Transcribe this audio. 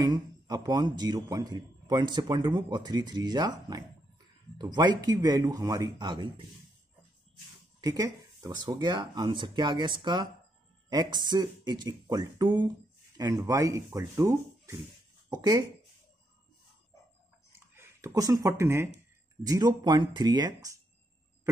Upon 0.3, point से point remove और 3 3 जा 9, तो y की वैल्यू हमारी आ गई 3। ठीक है, तो बस हो गया आंसर। क्या आ गया इसका, x is equal to and y equal to 3। Okay, तो क्वेश्चन 14 है 0.3x।